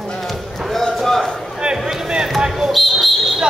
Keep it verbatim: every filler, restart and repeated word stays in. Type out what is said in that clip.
Hey, bring him in, Michael.